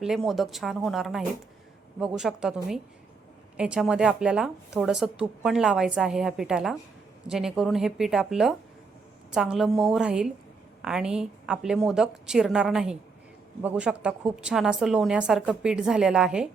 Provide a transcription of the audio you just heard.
आपले मोदक छान होणार नाहीत. बघू शकता तुम्ही, याच्यामध्ये आपल्याला थोडंसं तूप पण लावायचं आहे ह्या पिठाला, जेणेकरून हे पीठ आपलं चांगलं मऊ राहील आणि आपले मोदक चिरणार नाही. बघू शकता, खूप छान असं लोण्यासारखं पीठ झालेलं आहे.